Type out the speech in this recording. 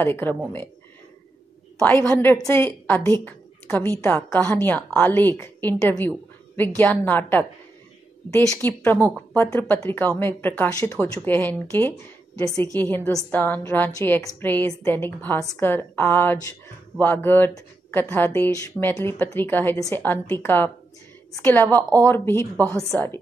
कार्यक्रमों में। 500 से अधिक कविता, कहानियाँ, आलेख, इंटरव्यू, विज्ञान नाटक देश की प्रमुख पत्र पत्रिकाओं में प्रकाशित हो चुके हैं इनके, जैसे कि हिंदुस्तान, रांची एक्सप्रेस, दैनिक भास्कर, आज, वागर्थ, कथादेश, मैथिली पत्रिका है जैसे अंतिका, इसके अलावा और भी बहुत सारी।